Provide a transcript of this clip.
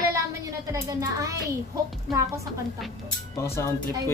Malalaman nyo na talaga na, ay, hook na ako sa kantang to. Pang sound trip ko.